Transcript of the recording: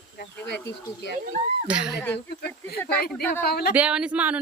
घातली बाई तीच टोपी आपली. पावला देव. होय, देव पावला. देवानीच मानून.